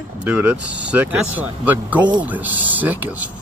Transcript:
Dude, it's sick as The gold is sick as